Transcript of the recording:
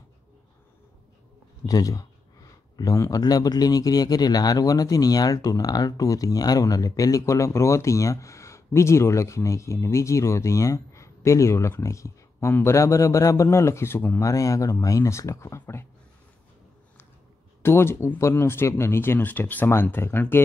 જોજો, એટલે હું અદલા બદલીની ક્રિયા કરી, એટલે આર વન હતી ને અહીંયા આર ટુ ને આર ટુ હતી અહીંયા આર વન. એટલે પહેલી કોલમ રો હતી અહીંયા બીજી રો લખી નાખી અને બીજી રો હતી અહીંયા પહેલી રો લખી નાખી. આમ બરાબર બરાબર ન લખી શકું, મારે અહીંયા આગળ માઇનસ લખવા પડે, તો જ ઉપરનું સ્ટેપ ને નીચેનું સ્ટેપ સમાન થાય, કારણ કે.